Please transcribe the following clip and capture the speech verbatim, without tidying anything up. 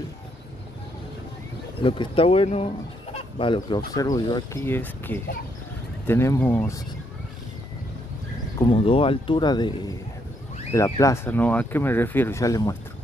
Lo que está bueno, va, lo que observo yo aquí es que tenemos como dos alturas de, de la plaza, ¿no? ¿A qué me refiero? Ya les muestro.